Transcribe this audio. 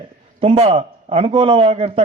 ತುಂಬ ಅನುಕೂಲವಾಗಿರ್ತಕ್ಕ.